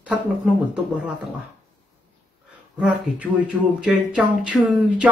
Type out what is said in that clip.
ស្ថិតនៅក្នុងបន្ទុករបស់រដ្ឋទាំងអស់។ រដ្ឋគេជួយជ្រោមជ្រែង ចង់ឈឺច